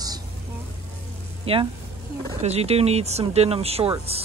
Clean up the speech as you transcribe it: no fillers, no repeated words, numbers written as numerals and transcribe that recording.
Yeah? Because you do need some denim shorts.